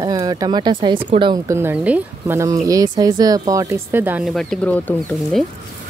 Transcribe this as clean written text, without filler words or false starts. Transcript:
టమాటా size కూడా ఉంటుందండి. మనం ఏ సైజు పాట్ ఇస్తే దాన్ని బట్టి గ్రోత్ ఉంటుంది.